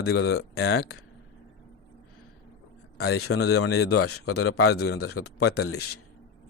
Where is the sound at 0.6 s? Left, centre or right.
Left.